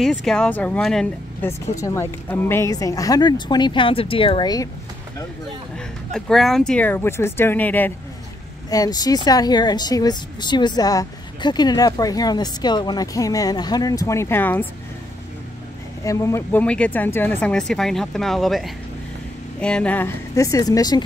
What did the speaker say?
These gals are running this kitchen like amazing. 120 pounds of deer, right? A ground deer, which was donated. And she sat here and she was cooking it up right here on the skillet when I came in, 120 pounds. And when we get done doing this, I'm going to see if I can help them out a little bit. And this is Mission.